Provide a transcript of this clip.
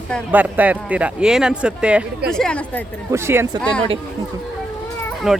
ಬರ್ತಾ ಇರ್ತೀರಾ. ಏನ್ ಅನ್ಸುತ್ತೆ? ಖುಷಿ ಅನಿಸ್ತೈತ್ರಿ. ಖುಷಿ ಅನ್ಸುತ್ತೆ. ನೋಡಿ ನೋಡಿ.